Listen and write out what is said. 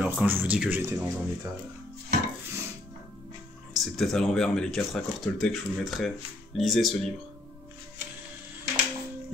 Alors quand je vous dis que j'étais dans un état, c'est peut-être à l'envers, mais les 4 accords toltèques, je vous le mettrai. Lisez ce livre.